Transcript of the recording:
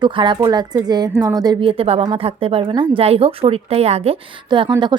একটু খারাপও লাগছে যে ননদের বিয়েতে বাবা মা থাকতে পারবে না। যাই হোক, শরীরটাই আগে। তো এখন দেখো।